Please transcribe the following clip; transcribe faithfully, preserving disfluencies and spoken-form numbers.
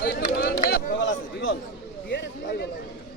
আছে।